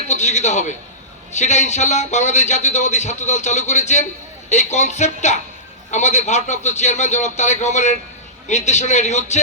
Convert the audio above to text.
প্রতিযোগিতা হবে, সেটা ইনশাল্লাহ বাংলাদেশ জাতীয়তাবাদী ছাত্রদল চালু করেছেন। এই কনসেপ্টটা আমাদের ভারপ্রাপ্ত চেয়ারম্যান জনাব তারেক রহমানের নির্দেশনায় হচ্ছে।